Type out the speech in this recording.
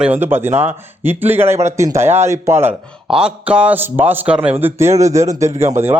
வந்து பார்த்தீங்கன்னா இட்லி கடை படத்தின் தயாரிப்பாளர் ஆகாஷ் பாஸ்கரனை வந்து தேடு தேடுன்னு தேடிருக்காங்க பார்த்தீங்களா.